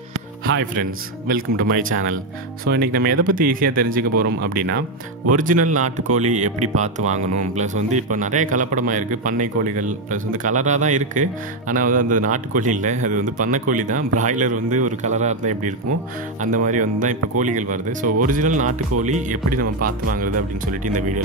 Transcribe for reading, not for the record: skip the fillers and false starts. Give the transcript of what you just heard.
Hi friends, welcome to my channel. So இன்றைக்கி நம்ம எதை பற்றி ஈஸியாக தெரிஞ்சுக்க போகிறோம் அப்படின்னா, ஒரிஜினல் நாட்டுக்கோழி எப்படி பார்த்து வாங்கணும். ப்ளஸ் வந்து இப்போ நிறைய கலப்படமாக இருக்குது பண்ணை கோழிகள். ப்ளஸ் வந்து கலராக தான் இருக்குது, ஆனால் வந்து அந்த நாட்டுக்கோழி இல்லை, அது வந்து பண்ணைக்கோழி தான். பிராய்லர் வந்து ஒரு கலராக இருந்தால் எப்படி இருக்குமோ அந்த மாதிரி வந்து தான் இப்போ கோழிகள் வருது. ஸோ ஒரிஜினல் நாட்டுக்கோழி எப்படி நம்ம பார்த்து வாங்குறது அப்படின்னு சொல்லிட்டு இந்த வீடியோ.